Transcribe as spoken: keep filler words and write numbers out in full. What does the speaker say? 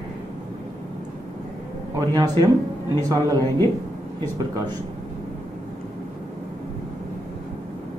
और यहाँ से हम निशान लगाएंगे इस प्रकार से।